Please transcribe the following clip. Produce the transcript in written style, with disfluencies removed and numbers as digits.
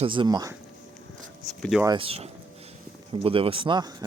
Зима. Сподіваюсь, що буде весна.